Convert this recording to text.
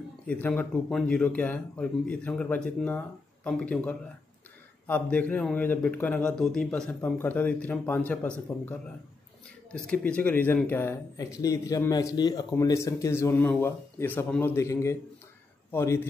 Ethereum का 2.0 क्या है और इथेरियम का प्राइस इतना पंप क्यों कर रहा है। आप देख रहे होंगे जब बिटकॉइन अगर 2-3% पंप करता है तो इथेरियम 5-6% पंप कर रहा है। तो इसके पीछे का रीज़न क्या है, एक्चुअली इथेरियम में एक्चुअली अकोमुलेशन किस जोन में हुआ, ये सब हम लोग देखेंगे। और